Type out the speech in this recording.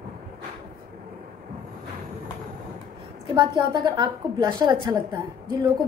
इसके बाद क्या होता है, अगर आपको ब्लशर अच्छा लगता है, जिन लोगों को।